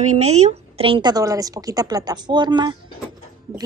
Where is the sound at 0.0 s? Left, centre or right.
Right.